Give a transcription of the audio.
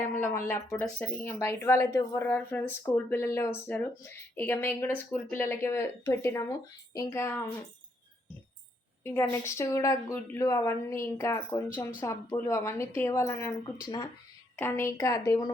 టైంలో మళ్ళీ అప్పుడు వస్తారు. ఇంకా బయట వాళ్ళైతే ఎవ్వరు రారు ఫ్రెండ్స్, స్కూల్ పిల్లలే వస్తారు. ఇక మేము కూడా స్కూల్ పిల్లలకే పెట్టినాము. ఇంకా ఇంకా నెక్స్ట్ కూడా గుడ్లు అవన్నీ ఇంకా కొంచెం సబ్బులు అవన్నీ తేవాలని అనుకుంటున్నా. కానీ ఇంకా దేవుని.